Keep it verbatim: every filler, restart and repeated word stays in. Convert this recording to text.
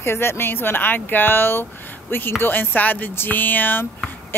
Because that means when I go, we can go inside the gym.